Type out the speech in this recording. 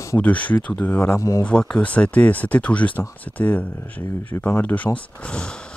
Ou de chute, ou de... Voilà, bon, on voit que c'était tout juste, hein. J'ai eu pas mal de chance.